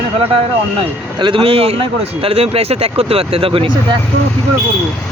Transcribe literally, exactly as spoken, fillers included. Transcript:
ফেলাটা এটা অন্যায়। তাহলে তুমি আমি অন্যায় করেছি। তাহলে তুমি প্রাইসটা ত্যাগ করতে পারতে তখনই। সে ত্যাগ করবো কী করে করবো?